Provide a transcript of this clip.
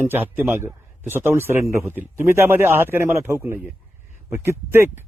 हत्येमागं ते स्वतःहून सरेंडर होतील. तुम्ही त्यामध्ये आहात का नाही मला ठाऊक नाहीये, पण कित्येक.